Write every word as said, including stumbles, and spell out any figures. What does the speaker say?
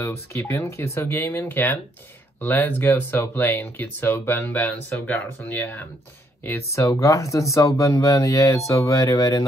Skipping, it's so gaming, yeah. Let's go, so playing, it's so Ben Ben, so Garten, yeah. It's so Garten, so Ben Ben, yeah, it's so very, very nice.